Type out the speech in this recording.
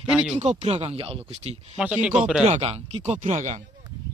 Ini king cobra, Kang, ya Allah Gusti. Masa king cobra, Kang? King cobra, Kang.